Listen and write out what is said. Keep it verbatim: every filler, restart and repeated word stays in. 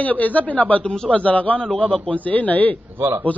Eza mpe na bato mosusu bazalaka wana lokola baconseiller na ye. Voilà.